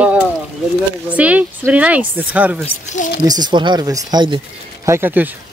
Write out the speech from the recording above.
Very nice. See? It's very nice. It's harvest. This is for harvest. Haide. Hai, Catiuș.